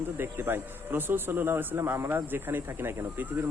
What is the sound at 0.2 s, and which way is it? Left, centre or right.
Speech, right.